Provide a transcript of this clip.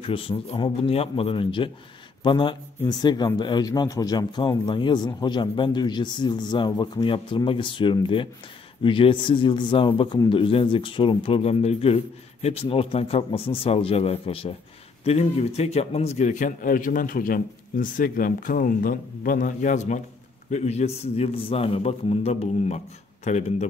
Yapıyorsunuz ama bunu yapmadan önce bana Instagram'da Ercüment Hocam kanalından yazın. Hocam ben de ücretsiz yıldızname bakımı yaptırmak istiyorum diye. Ücretsiz yıldızname bakımında üzerinizdeki sorun problemleri görüp hepsinin ortadan kalkmasını sağlayacağız arkadaşlar. Dediğim gibi tek yapmanız gereken Ercüment Hocam Instagram kanalından bana yazmak ve ücretsiz yıldızname bakımında bulunmak talebinde.